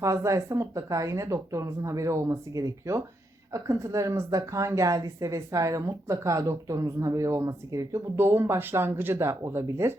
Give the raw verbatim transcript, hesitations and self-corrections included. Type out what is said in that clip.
Fazlaysa mutlaka yine doktorumuzun haberi olması gerekiyor. Akıntılarımızda kan geldiyse vesaire mutlaka doktorumuzun haberi olması gerekiyor. Bu doğum başlangıcı da olabilir.